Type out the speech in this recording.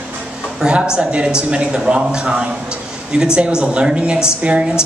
Perhaps I've dated too many of the wrong kind. You could say it was a learning experience.